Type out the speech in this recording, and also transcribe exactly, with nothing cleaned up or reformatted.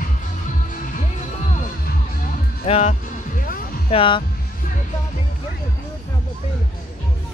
Helemaal. Ja. Ja? Ja. Ik kan die hele kleur van de.